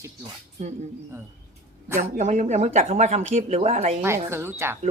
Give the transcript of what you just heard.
คลิปอยู่อะ อืมอืมอืม เออ ยังไม่รู้จักคำว่าทำคลิปหรือว่าอะไรอย่างเงี้ย ไม่เคยรู้จัก